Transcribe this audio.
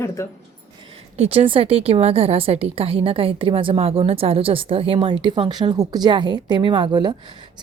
किचनसाठी किंवा घरासाठी काही ना काहीतरी माझं मागवणं चालूच असतं. हे मल्टीफंक्शनल हुक जे आहे ते मी मागवलं.